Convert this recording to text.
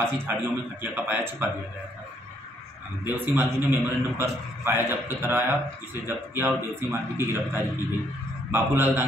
ही झाड़ियों में खटिया का पाया छिपा दिया गया था। देव सिंह मालवी ने मेमोरेंडम पर पाया जब्त कराया, जिसे जब्त किया और देव सिंह मालवी की गिरफ्तारी की गई। बापूलाल।